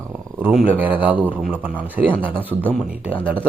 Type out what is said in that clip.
ரூமில் வேறு ஏதாவது ஒரு ரூமில் பண்ணாலும் சரி, அந்த இடம் சுத்தம் பண்ணிவிட்டு அந்த இடத்துல.